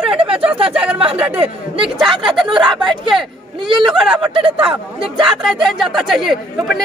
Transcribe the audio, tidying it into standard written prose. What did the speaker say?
మేము చూస్తాం జగన్మోహన్ రెడ్డి, నీకు జాతర అయితే నువ్వు రా బయటికి, నీ ఇల్లు కూడా ముట్టడిస్తాం. నీకు జాతర అయితే ఏం చేస్తా చెయ్యి. ఇప్పుడు.